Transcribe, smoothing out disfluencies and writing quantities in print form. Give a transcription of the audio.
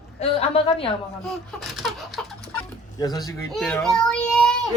うん、甘噛み甘噛み。優しく言ってよ。